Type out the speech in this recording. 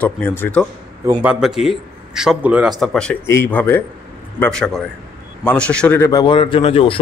নিয়ন্ত্রিত এবং বাদবাকি সবগুলো রাস্তার পাশে এইভাবে ব্যবসা করে। মানুষের শরীরে ব্যবহারের জন্য যে ওষুধ।